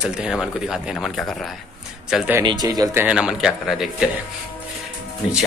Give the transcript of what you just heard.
चलते हैं नमन को दिखाते हैं नमन क्या कर रहा है। चलते हैं नीचे ही चलते हैं, नमन क्या कर रहा है देखते हैं नीचे।